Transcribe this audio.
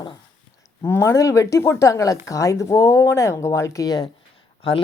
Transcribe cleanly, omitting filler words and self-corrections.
மணல் வெட்டி போட்டாங்களே, காய்ந்து போன உங்கள் வாழ்க்கையை.